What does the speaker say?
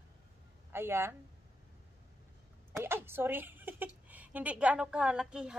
Ayan. Ay, sorry. Hindi gaano kalaki.